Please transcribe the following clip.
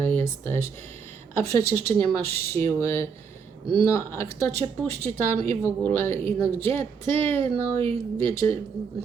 Jesteś, a przecież ty nie masz siły, no a kto cię puści tam i w ogóle, i no gdzie ty, no i wiecie.